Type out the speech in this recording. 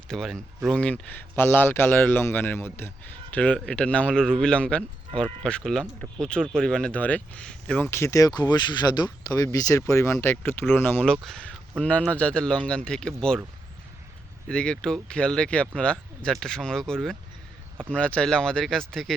পারেন রঙিন বা লাল কালারের লঙ্গানের মধ্যে। এটার নাম হলো রুবি লঙ্গান। আবার প্রকাশ করলাম, এটা প্রচুর পরিমাণে ধরে এবং খেতেও খুবই সুস্বাদু। তবে বীজের পরিমাণটা একটু তুলনামূলক অন্যান্য জাতের লঙ্গান থেকে বড়। এদিকে একটু খেয়াল রেখে আপনারা জাতটা সংগ্রহ করবেন। আপনারা চাইলে আমাদের কাছ থেকে।